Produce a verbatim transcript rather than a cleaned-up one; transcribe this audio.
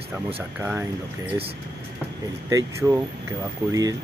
Estamos acá en lo que es el techo que va a cubrir.